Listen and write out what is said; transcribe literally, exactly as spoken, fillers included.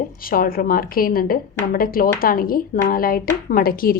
Shoulder mark ചെയ്യുന്നുണ്ട്. നമ്മുടെ cloth ആണെങ്കിൽ നാലായിട്ട് മടക്കിയിരിക്കും.